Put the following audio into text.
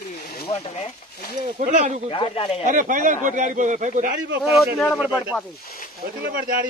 అరే పైదాకా కొట్టి ఆడిపో, పై కొట్టి. పడిపోతుంది.